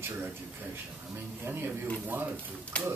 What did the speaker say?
Teacher education. I mean, any of you who wanted to could.